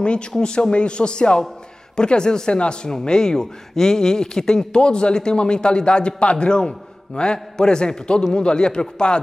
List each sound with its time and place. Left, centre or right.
0.4 s a man's voice: left
4.7 s a man's voice: left
6.3 s speech: left